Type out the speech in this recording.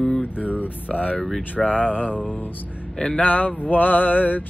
The fiery trials, and I've watched.